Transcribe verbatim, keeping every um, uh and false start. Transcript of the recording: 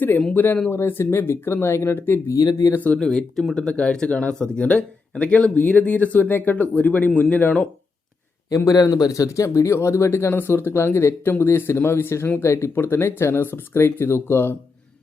എമ്പുരാൻ എന്ന് പറയുന്ന സിനിമയെ വിക്രം നായകനെടുത്ത് വീരധീര സൂര്യനും ഏറ്റുമുട്ടുന്ന കാഴ്ച കാണാൻ സാധിക്കുന്നുണ്ട്. എന്തൊക്കെയാണ് വീരധീര സൂര്യനെക്കാട്ട് ഒരുപടി മുന്നിലാണോ എമ്പുരാൻ എന്ന് പരിശോധിക്കാം. വീഡിയോ ആദ്യമായിട്ട് കാണുന്ന സുഹൃത്തുക്കളാണെങ്കിൽ ഏറ്റവും പുതിയ സിനിമാ വിശേഷങ്ങൾക്കായിട്ട് ഇപ്പോൾ തന്നെ ചാനൽ സബ്സ്ക്രൈബ് ചെയ്ത് നോക്കുക.